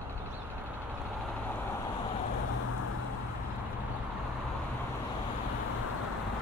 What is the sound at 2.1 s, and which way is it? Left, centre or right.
Vehicle, left.